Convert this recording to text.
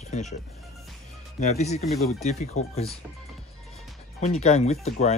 Finish it. Now this is going to be a little bit difficult because when you're going with the grain,